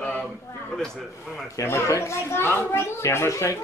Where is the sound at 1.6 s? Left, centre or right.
Left.